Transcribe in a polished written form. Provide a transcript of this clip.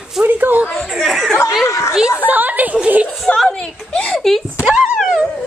Where'd he go? He's Sonic! He's Sonic! He's Sonic!